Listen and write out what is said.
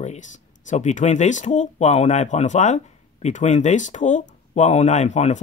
So between these two, 109.5, between these two, 109.5.